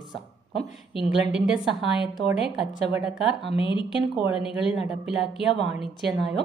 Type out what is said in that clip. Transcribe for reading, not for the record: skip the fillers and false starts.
അപ്പം ഇംഗ്ലണ്ടിന്റെ സഹായത്തോടെ കച്ചവടക്കാർ അമേരിക്കൻ കോളനികളിൽ നടപ്പിലാക്കിയ വാണിജ്യ നയം.